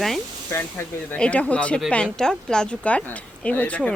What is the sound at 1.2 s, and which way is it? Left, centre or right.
A woman's voice, centre.